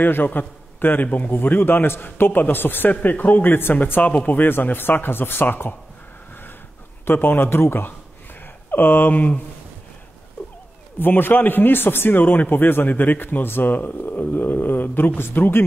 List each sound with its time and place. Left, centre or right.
0.0 s a man's voice: left
1.3 s a man's voice: left
7.1 s a man's voice: left
11.0 s a man's voice: left